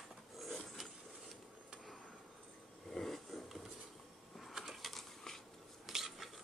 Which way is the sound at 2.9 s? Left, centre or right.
Centre.